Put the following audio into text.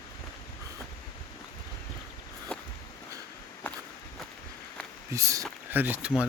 Biz her ihtimale